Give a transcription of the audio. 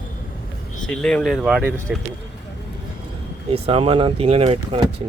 సిల్ ఏం లేదు, వాడేది స్టెప్. ఈ సామాన్ అంతా ఇంట్లోనే పెట్టుకొని వచ్చింది.